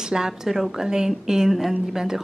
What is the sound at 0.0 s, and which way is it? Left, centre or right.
A woman's voice, centre.